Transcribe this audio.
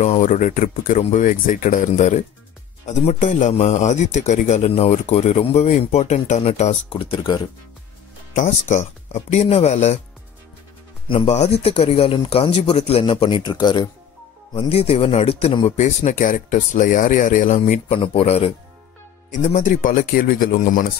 அவரோட ட்ரிப்புக்கு ரொம்பவே எக்ஸைட்டடாக இருந்தார். அது மட்டும் இல்லாமல் ஆதித்ய கரிகாலன் அவருக்கு ஒரு ரொம்பவே இம்பார்ட்டண்ட்டான டாஸ்க் கொடுத்துருக்காரு. டாஸ்கா? அப்படி என்ன வேலை? நம்ம ஆதித்த கரிகாலன் காஞ்சிபுரத்தில் என்ன பண்ணிட்டு இருக்காரு? வந்தியத்தேவன் அடுத்து நம்ம பேசின கேரக்டர்ஸ்ல யார் யாரையெல்லாம் மீட் பண்ண போறாரு? இந்த மாதிரி பல கேள்விகள் உங்க மனசு.